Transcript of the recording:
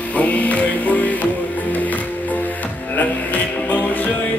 Cùng người vui buồn lặng nhìn bầu trời.